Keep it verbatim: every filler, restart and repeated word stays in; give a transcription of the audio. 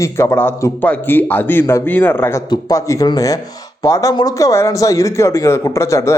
கபடா, துப்பாக்கி, அதிநவீன ரக துப்பாக்கிகள்னு படம் முழுக்க வயலன்ஸாக இருக்குது அப்படிங்கிற குற்றச்சாட்டு தான்.